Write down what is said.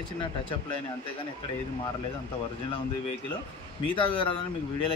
చిన్న touch up line అంతేగాని ఎక్కడ ఏది మారలేదు, అంత ఒరిజినల్ ఉంది వెహికల్. మిగతా వివరాలను మీకు వీడియోలో.